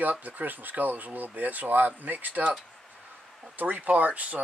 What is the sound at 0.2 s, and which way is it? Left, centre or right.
Speech, right.